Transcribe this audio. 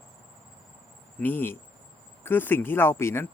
นี่คือสิ่งที่เราปีนั้น